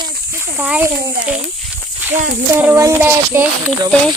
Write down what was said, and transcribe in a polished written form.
काय आहे ते? करवंद आहे ते इथे.